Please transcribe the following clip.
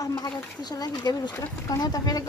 اهم حاجة ما تنسيش ال like الجميل والاشتراك في القناة وتفعيل.